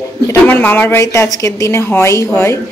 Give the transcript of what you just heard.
সেটা আমার মামার বাড়িতে আজকের দিনে হয়ই হয়।